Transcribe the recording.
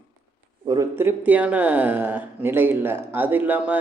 ஒரு திருப்தியான நிலை இல்லை. அது இல்லாமல்.